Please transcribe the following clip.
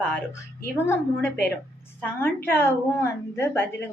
பாரு, இவங்க 3 பேரும் சாண்ட்ராவும் வந்து பதிலுக்கு.